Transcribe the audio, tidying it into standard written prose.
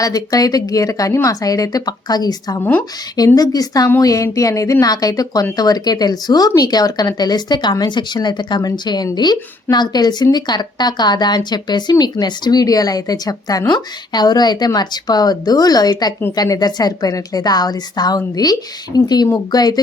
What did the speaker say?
దిక్కలైతే గీర, కానీ మా సైడ్ అయితే పక్కా గీస్తాము. ఎందుకు గీస్తాము ఏంటి అనేది నాకైతే కొంతవరకే తెలుసు. మీకు ఎవరికైనా తెలిస్తే కామెంట్ సెక్షన్లో అయితే కామెంట్ చేయండి. నాకు తెలిసింది కరెక్టా కాదా అని చెప్పేసి మీకు నెక్స్ట్ వీడియోలో అయితే చెప్తాను. ఎవరు అయితే మర్చిపోవద్దు. లోహితకి ఇంకా నిద్ర సరిపోయినట్లేదు, ఆవలిస్తూ ఉంది. ఇంక ఈ ముగ్గు అయితే.